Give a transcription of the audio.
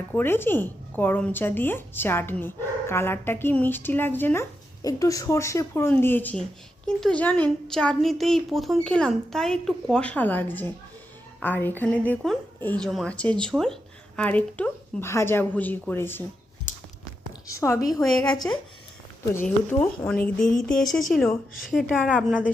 করেছি করমচা দিয়ে চাটনি। কালারটা কি মিষ্টি লাগছে না? একটু সর্ষে ফোড়ন দিয়েছি, কিন্তু জানেন চাটনিতেই প্রথম খেলাম, তাই একটু কষা লাগছে। আর এখানে দেখুন এই যে মাছের ঝোল আর একটু ভাজা ভুজি করেছি, সবই হয়ে গেছে। তো যেহেতু অনেক দেরিতে এসেছিলো, সেটা আর আপনাদের।